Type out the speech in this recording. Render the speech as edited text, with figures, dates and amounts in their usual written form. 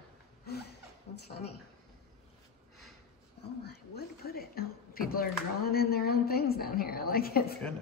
That's funny. Well, I would put it. Oh, people are drawing in their own things down here. I like it.